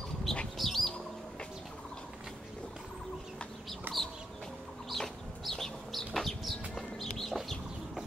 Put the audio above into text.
(no speech)